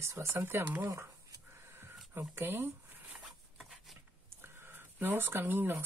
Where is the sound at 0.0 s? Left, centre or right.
Right.